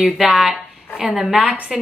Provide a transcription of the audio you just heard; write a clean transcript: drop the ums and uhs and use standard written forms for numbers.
That and the Maxxon